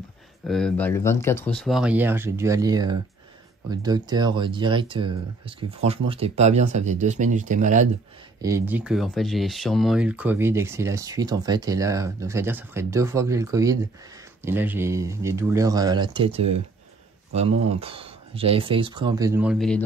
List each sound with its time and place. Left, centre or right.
0.4 s speech: centre; by 7.9 s right
8.4 s speech: centre